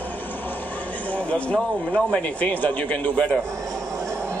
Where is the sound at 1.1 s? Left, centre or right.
Left.